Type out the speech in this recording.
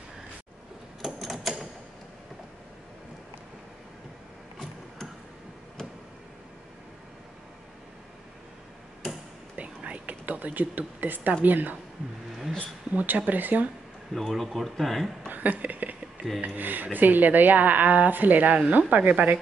Venga, y que todo YouTube te está viendo. Mucha presión. Luego lo corta, ¿eh? Que parezca. Sí, le doy a acelerar, ¿no? Para que parezca.